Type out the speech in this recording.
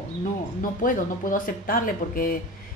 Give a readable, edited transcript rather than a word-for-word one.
No, no puedo aceptarle porque